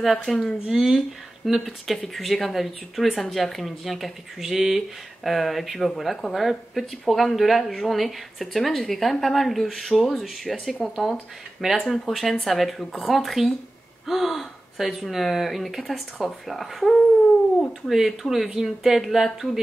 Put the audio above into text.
Après-midi, notre petit café QG comme d'habitude, tous les samedis après-midi, un café QG. Et puis bah voilà quoi, voilà le petit programme de la journée. Cette semaine j'ai fait quand même pas mal de choses, je suis assez contente. Mais la semaine prochaine ça va être le grand tri. Oh, ça va être une catastrophe là. Ouh, tout le Vinted là, tous